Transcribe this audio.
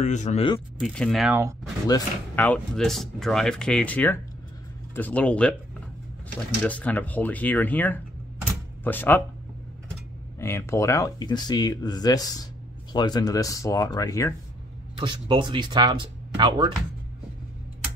Screws removed. We can now lift out this drive cage here. This little lip, so I can just kind of hold it here and here, push up and pull it out. You can see this plugs into this slot right here. Push both of these tabs outward.